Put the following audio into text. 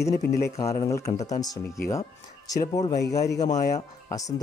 ഇതിന് പിന്നിലെ കാരണങ്ങൾ കണ്ടെത്താൻ ശ്രമിക്കുക. ചിലപ്പോൾ വൈകാരികമായ അസന്തുഷ്ടി.